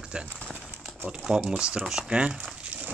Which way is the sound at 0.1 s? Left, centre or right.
Right.